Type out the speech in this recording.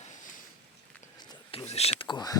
Так, друзі, ще таку.